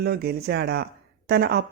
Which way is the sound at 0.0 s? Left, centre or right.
Right.